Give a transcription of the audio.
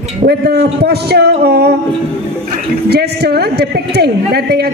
With the posture or gesture depicting that they are